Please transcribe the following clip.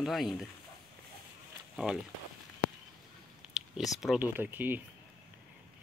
Ainda. Olha, esse produto aqui.